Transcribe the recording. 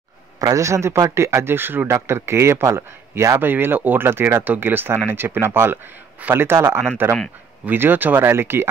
Praja Shanti party అధ్యక్షుడు doctor KA Paul 50,000 ఓట్ల తేడాతో గెలుస్తానని చెప్పిన పాల్ ఫలితాల అనంతరం విజయోత్సవ ర్యాలీకి.